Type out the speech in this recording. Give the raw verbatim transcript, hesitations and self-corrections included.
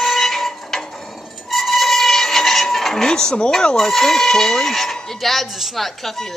I need some oil, I think, Corey. Your dad's a smart cookie.